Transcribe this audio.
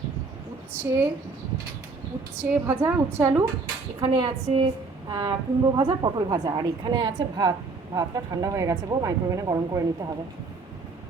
উচ্ছে উচ্ছে ভাজা, উচ্ছে আলু, এখানে আছে কুমড়ো ভাজা, পটল ভাজা, আর এখানে আছে ভাত। ভাতটা ঠান্ডা হয়ে গেছে গো, মাইক্রোওভেনে গরম করে নিতে হবে।